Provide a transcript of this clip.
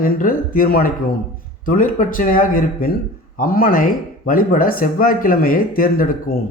என்று தீர்மானிக்கவும். தொழிற் பிரச்சனையாக இருப்பின் அம்மனை வழிபட செவ்வாய்க்கிழமையை தேர்ந்தெடுக்கவும்.